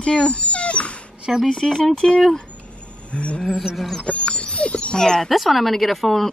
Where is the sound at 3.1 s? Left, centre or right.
Left.